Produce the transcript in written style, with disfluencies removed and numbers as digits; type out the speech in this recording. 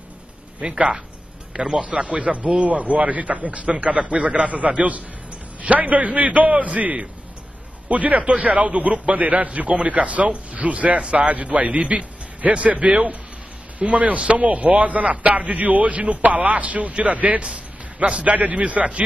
Vem cá, quero mostrar coisa boa agora. A gente está conquistando cada coisa, graças a Deus. Já em 2012, o diretor-geral do Grupo Bandeirantes de Comunicação, José Saad Duailibi, recebeu uma menção honrosa na tarde de hoje no Palácio Tiradentes, na cidade administrativa.